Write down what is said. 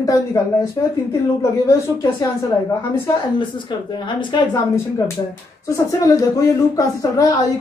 Time निकालना है, इसमें तीन तीन लूप लगे हुए हैं, सो कैसे आंसर आएगा, हम इसका एनालिसिस करते हैं, हम इसका एग्जामिनेशन करते हैं। तो सबसे पहले देखो ये लूप कहाँ से चल रहा है, आई।